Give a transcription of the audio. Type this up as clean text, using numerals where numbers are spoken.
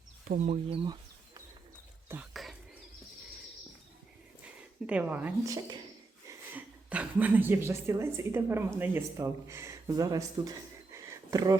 Помиємо. Так. Диванчик. Так, в мене є вже стілець і тепер в мене є столик. Зараз тут трошки.